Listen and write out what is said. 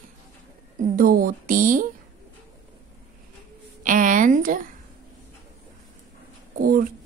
Dhoti and kurta.